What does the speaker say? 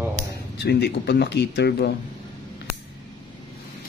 So, hindi ko pa makita ba.